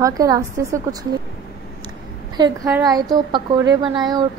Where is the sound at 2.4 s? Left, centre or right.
Centre.